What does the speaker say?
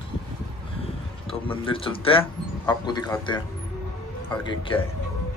तो मंदिर चलते हैं, आपको दिखाते हैं आगे क्या है।